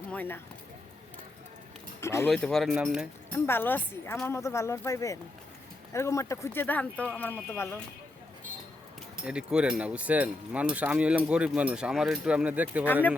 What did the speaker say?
ময়না। ভালো হইতে পারেন না আপনি? আমি ভালো আছি, আমার মতো ভালো আর পাইবেন? এরকম একটা খুঁজে দেখান তো আমার মতো ভালো। এটি করেন না, বুঝছেন? মানুষ, আমি হইলাম গরিব মানুষ, আমার একটু আপনি দেখতে পারেন। আপনি।